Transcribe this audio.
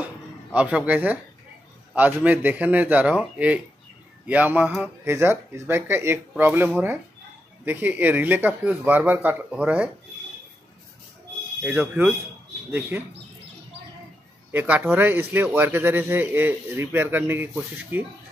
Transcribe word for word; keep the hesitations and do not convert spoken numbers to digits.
आप सब कैसे? आज मैं देखने जा रहा हूँ ये यामाहा फेजर, इस बाइक का एक प्रॉब्लम हो रहा है। देखिए ये रिले का फ्यूज़ बार बार कट हो रहा है। ये जो फ्यूज़ देखिए ये कट हो रहा है, इसलिए वायर के जरिए से ये रिपेयर करने की कोशिश की।